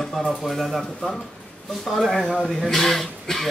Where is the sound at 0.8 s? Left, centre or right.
Left.